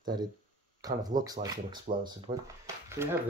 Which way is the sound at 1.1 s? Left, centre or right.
Centre.